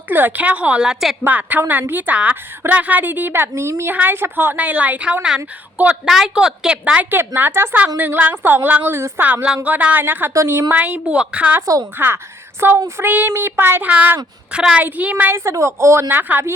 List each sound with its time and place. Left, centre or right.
0.1 s a woman's voice: right; by 1.1 s centre
1.2 s a woman's voice: right
3.5 s a woman's voice: right
3.8 s a woman's voice: right
4.5 s a woman's voice: right
6.1 s a woman's voice: centre
7.1 s a woman's voice: right
9.0 s a woman's voice: right
9.2 s a woman's voice: right
11.6 s a woman's voice: right
11.9 s a woman's voice: right
15.3 s a woman's voice: right